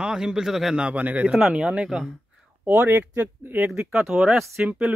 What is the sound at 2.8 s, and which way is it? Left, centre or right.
Speech, right.